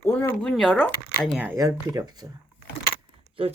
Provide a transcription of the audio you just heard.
오늘 문 열어? 아니야, 열 필요 없어. 또.